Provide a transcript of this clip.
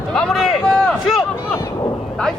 마무리! 슛!